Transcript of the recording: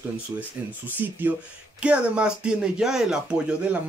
En su sitio, que además tiene ya el apoyo de la